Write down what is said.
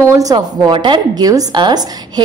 Moles of water gives us